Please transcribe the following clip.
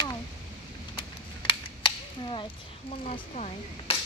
Alright, one last time.